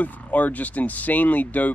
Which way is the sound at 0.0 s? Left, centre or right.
Left.